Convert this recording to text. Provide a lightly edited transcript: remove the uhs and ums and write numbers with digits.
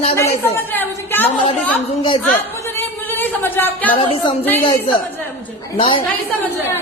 नाही बोलायचं. नहीं समझ रहा है मुझे, क्या बोल मग मराठी रहे हो आप? समजून घ्यायचं. आप मुझे नहीं समझ रहा, आप क्या बोल रहे हो? मराठी समजून घ्यायचं. नहीं समझ रहा है मुझे। नाही. नहीं समझ रहा है।